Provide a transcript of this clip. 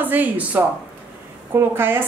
Fazer isso, ó. Colocar